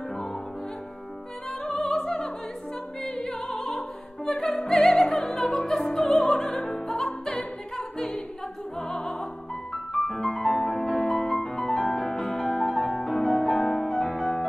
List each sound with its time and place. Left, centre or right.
1.6 s music: left
1.9 s music: centre
5.4 s opera: centre
6.1 s music: centre